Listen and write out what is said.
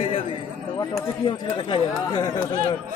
তোমার টর্চে কি হচ্ছে দেখা যাবে।